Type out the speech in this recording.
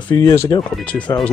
A few years ago, probably 2000.